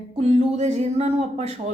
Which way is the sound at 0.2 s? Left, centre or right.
Right.